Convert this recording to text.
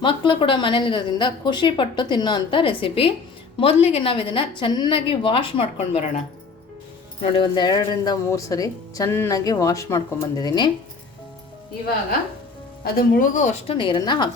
ಮಕ್ಕಳು ಕೂಡ ಮನೇಲಿರೋದ್ರಿಂದ ಖುಷಿ ಪಟ್ಟು ತಿನ್ನೋ ಅಂಥ ರೆಸಿಪಿ. ಮೊದಲಿಗೆ ನಾವು ಇದನ್ನು ಚೆನ್ನಾಗಿ ವಾಶ್ ಮಾಡ್ಕೊಂಡು ಬರೋಣ. ನೋಡಿ, ಒಂದು 2ರಿಂದ 3 ಸರಿ ಚೆನ್ನಾಗಿ ವಾಶ್ ಮಾಡ್ಕೊಂಡ್ಬಂದಿದ್ದೀನಿ. ಇವಾಗ ಅದು ಮುಳುಗುವಷ್ಟು ನೀರನ್ನು.